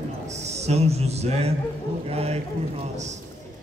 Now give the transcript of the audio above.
São José, rogai por nós.